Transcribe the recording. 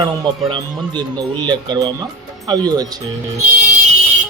પુરાણોમાં પણ આ મંદિરનો ઉલ્લેખ કરવામાં આવ્યો છે.